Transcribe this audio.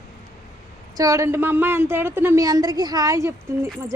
చూడండి మా అమ్మాయి ఎంత ఏడుతున్నా మీ అందరికీ హాయ్ చెప్తుంది. మా.